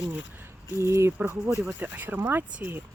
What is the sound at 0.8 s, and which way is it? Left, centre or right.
Speech, right.